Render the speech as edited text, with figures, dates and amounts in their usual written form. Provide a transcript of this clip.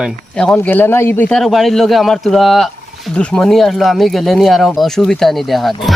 এখন গেলে না, ইতার বাড়ির লগে আমার থুড়া দুশমনি আছলো, আমি গেলে নি আরো অসুবিধা নি দেখা দেয়।